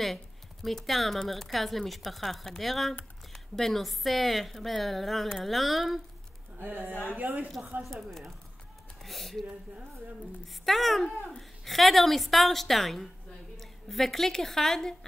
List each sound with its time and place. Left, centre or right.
0.0 s speech: centre
6.6 s speech: right
7.1 s speech: right
7.8 s a woman's voice: centre